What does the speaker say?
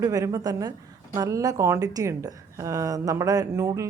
വരുമ്പോൾ തന്നെ നല്ല ക്വാണ്ടിറ്റി ഉണ്ട്. നമ്മുടെ നൂഡിൽ.